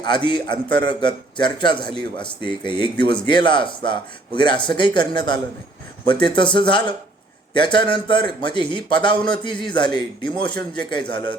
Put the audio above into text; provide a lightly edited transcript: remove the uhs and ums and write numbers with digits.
आधी अंतर्गत चर्चा झाली असते, काही एक दिवस गेला असता वगैरे, असं काही करण्यात आलं नाही. मग ते तसं झालं. त्याच्यानंतर म्हणजे ही पदावनती जी झाली, डिमोशन जे काही झालं.